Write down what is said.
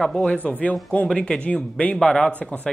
Acabou, resolveu. Com um brinquedinho bem barato você consegue